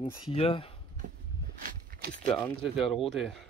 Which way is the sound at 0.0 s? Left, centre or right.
Centre.